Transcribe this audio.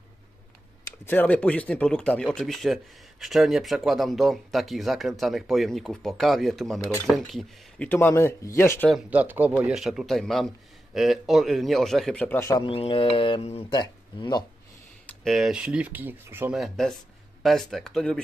I co ja robię później z tymi produktami? Oczywiście szczelnie przekładam do takich zakręcanych pojemników po kawie. Tu mamy rodzynki i tu mamy jeszcze dodatkowo, jeszcze tutaj mam, nie orzechy, przepraszam, te, no, śliwki suszone bez pestek. Kto nie lubi